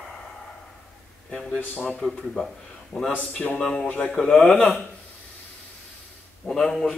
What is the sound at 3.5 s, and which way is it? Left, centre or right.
Speech, centre.